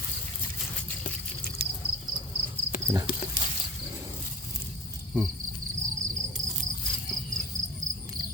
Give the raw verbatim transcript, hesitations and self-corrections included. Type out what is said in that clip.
นะ อืม